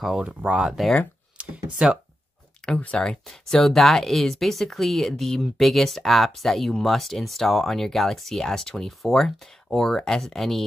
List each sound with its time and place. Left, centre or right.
0.0 s speech: centre
1.4 s a sound: right
1.8 s speech: centre
2.6 s speech: centre
3.3 s speech: centre